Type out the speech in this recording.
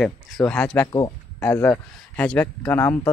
सो hatchback को as a hatchback का नाम पर।